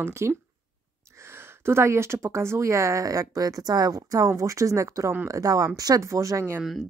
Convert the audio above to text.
Tutaj jeszcze pokazuję jakby tę całą włoszczyznę, którą dałam przed włożeniem.